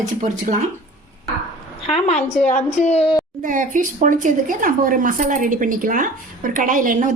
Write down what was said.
வச்சு பொரிச்சுக்கலாம். ஆமாம், அஞ்சு அஞ்சு. இந்த ஃபிஷ் பொரிச்சதுக்கு நம்ம ஒரு மசாலா ரெடி பண்ணிக்கலாம். ஒரு கடாயில் எண்ணெய்.